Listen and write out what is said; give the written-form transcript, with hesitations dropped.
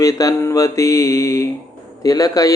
వితన్వతి. తిలక.